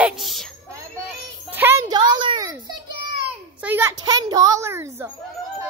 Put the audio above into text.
Rich! $10! So you got $10.